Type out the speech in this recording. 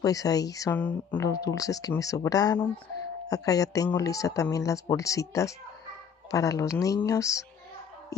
Pues ahí son los dulces que me sobraron. Acá ya tengo lista también las bolsitas para los niños.